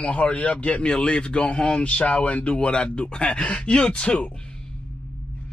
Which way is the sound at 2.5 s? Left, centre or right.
Left.